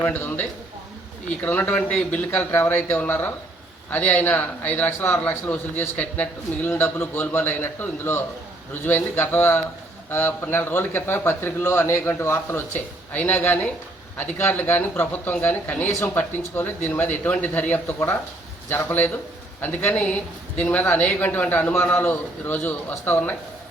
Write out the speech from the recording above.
ఉంది. ఇక్కడ ఉన్నటువంటి బిల్లు కలెక్టర్ ఎవరైతే ఉన్నారో అది ఆయన 5 లక్షలు 6 లక్షలు వసూలు చేసి కట్టినట్టు, మిగిలిన డబ్బులు గోల్మాల్ అయినట్టు ఇందులో రుజువైంది. గత నెల రోజుల క్రితమే పత్రికల్లో అనేక వార్తలు వచ్చాయి. అయినా కానీ అధికారులు కానీ ప్రభుత్వం కానీ కనీసం పట్టించుకోలేదు. దీని మీద ఎటువంటి దర్యాప్తు కూడా జరపలేదు. అందుకని దీని మీద అనేకటువంటి అనుమానాలు ఈరోజు వస్తూ ఉన్నాయి.